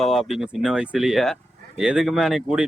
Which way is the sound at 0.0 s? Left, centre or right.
Centre.